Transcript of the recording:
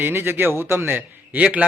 એની જગ્યાએ હું તમને 1 લાખ.